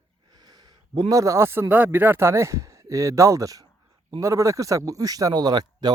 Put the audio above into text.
Bunlar da aslında birer tane daldır. Bunları bırakırsak bu 3 tane olarak devam.